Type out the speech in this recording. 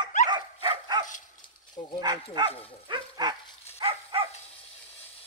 このそうそうそう。